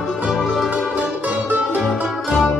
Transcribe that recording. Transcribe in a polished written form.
(no speech)